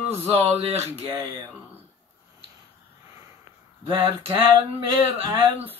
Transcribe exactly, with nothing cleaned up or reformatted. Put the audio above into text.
זאל איך גיין? ווער קען מיר ענטפערן?